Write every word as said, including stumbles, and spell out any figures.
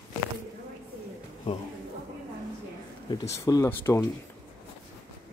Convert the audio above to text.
Oh, it is full of stone.